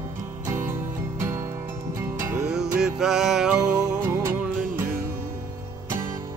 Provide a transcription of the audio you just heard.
Well, if I only knew.